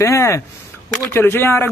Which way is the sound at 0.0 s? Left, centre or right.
Left.